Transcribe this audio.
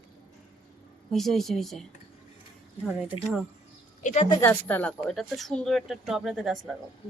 হয়েছে হয়েছে হয়েছে, ধরো এটা ধরো। এটাতে গাছটা লাগাও, এটা তো সুন্দর একটা টব, এটাতে গাছ লাগাও।